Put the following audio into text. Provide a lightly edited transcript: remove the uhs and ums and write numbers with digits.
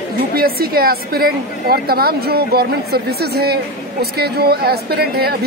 UPSC के aspirant और तमाम जो गवर्नमेंट सर्विसेज हैं उसके जो एस्पिरेंट हैं अभी।